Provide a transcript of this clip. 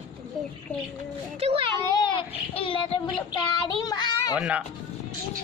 Onna.